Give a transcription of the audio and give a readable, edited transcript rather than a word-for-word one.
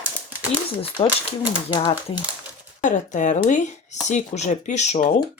І з листочків м'яти. Перетерли, сік уже пішов.